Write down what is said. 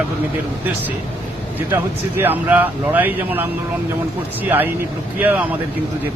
কর্মীদের উদ্দেশ্যে যেটা হচ্ছে যে আমরা লড়াই যেমন আন্দোলন যেমন করছি, আইনি প্রক্রিয়াও আমাদের কিন্তু যেতে।